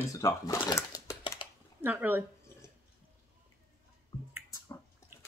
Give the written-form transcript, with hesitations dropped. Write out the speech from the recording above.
To talk about here. Not really.